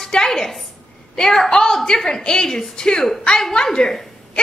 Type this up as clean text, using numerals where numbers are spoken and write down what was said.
They are all different ages too. I wonder.